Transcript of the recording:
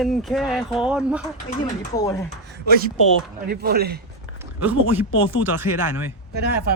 นแค่ขอนไม้ ไอ้ที่เหมือนฮิปโปเลย เอ้ยฮิปโป เหมือนฮิปโปเลย เออเขาบอกว่าฮิปโปสู้จระเข้ได้นะเว้ย ก็ได้ฟัน